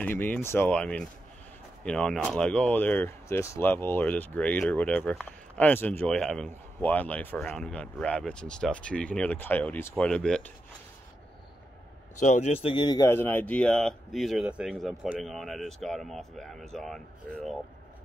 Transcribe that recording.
Any means. So, I mean, you know, I'm not like, oh, they're this level or this grade or whatever. I just enjoy having wildlife around. We got rabbits and stuff too. You can hear the coyotes quite a bit. So just to give you guys an idea, these are the things I'm putting on. I just got them off of Amazon. They're little